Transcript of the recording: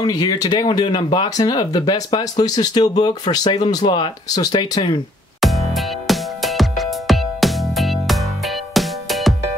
Tony here. Today I'm going to do an unboxing of the Best Buy exclusive steelbook for Salem's Lot, so stay tuned.